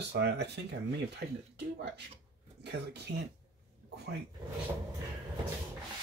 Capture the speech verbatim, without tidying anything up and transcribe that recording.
Side, I think I may have tightened it too much because I can't quite.